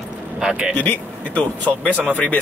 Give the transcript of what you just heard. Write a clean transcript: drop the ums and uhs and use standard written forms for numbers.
Oke. Jadi itu Salt Bae sama Freebase.